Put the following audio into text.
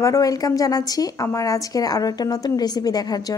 আবারও welcome জানাচ্ছি আমার আজকের আরও একটা নতুন রেসিপি দেখার জন্য।